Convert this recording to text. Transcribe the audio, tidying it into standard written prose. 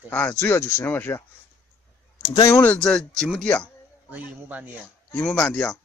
啊，主要就是什么事？咱用的这几亩地啊？那一亩半地。一亩半地啊。